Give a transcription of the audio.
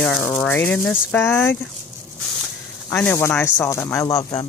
They are right in this bag. I know when I saw them, I love them.